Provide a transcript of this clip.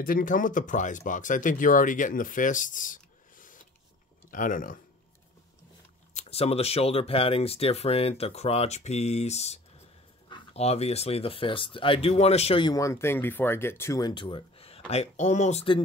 It didn't come with the prize box. I think you're already getting the fists. I don't know. Some of the shoulder padding's different. The crotch piece. Obviously the fist. I do want to show you one thing before I get too into it. I almost didn't